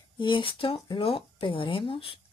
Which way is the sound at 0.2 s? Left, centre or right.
Centre.